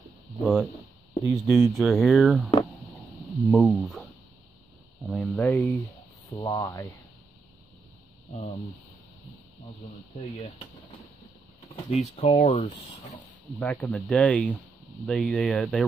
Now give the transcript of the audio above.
But these dudes right here move. I mean, they fly. I was going to tell you, these cars back in the day, they